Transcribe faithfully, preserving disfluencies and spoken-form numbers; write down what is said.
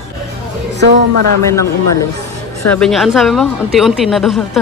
So, marami nang umalis. Sabi niya, ano sabi mo? Unti-unti na daw.